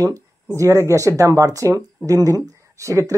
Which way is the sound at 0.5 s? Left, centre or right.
Right.